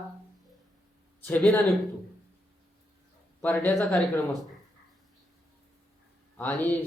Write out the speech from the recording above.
छबिना निघतो, परड्याचा कार्यक्रम असतो आणि.